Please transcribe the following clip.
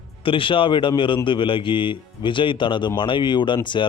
த்ரிஷாவிடமிருந்து விலகி விஜய் தனது மனைவியுடன் சேர.